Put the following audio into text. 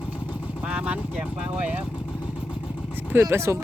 ปลามันแจมปลาอ้อยครับ พืชผสม